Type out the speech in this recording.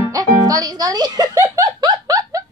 Eh, sekali sekali.